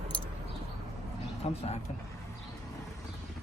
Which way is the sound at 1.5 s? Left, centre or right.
Left.